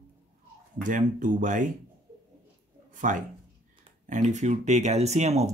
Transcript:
જેમ 2 by 5. And if you take LCM of